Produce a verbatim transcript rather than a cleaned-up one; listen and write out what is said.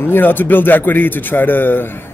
You know, to build equity, to try to.